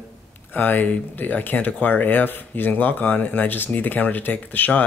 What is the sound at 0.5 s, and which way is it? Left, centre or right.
Speech, left.